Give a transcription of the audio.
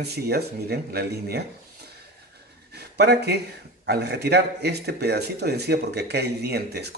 Encías, miren la línea, para que al retirar este pedacito de encía, porque acá hay dientes,